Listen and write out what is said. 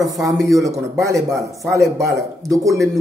Familio le kono, baa le be a la, faa le be a la, dookuwolu le niŋ.